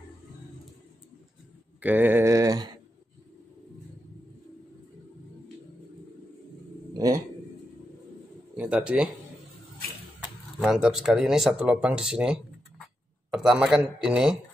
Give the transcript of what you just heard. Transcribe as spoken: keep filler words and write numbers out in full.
Oke. Ini, ini tadi mantap sekali. Ini satu lubang di sini. Pertama kan ini.